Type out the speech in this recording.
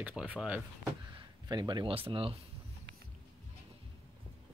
6.5, if anybody wants to know.